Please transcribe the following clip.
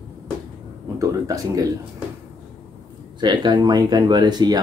Untuk rentak single, saya akan mainkan variasi yang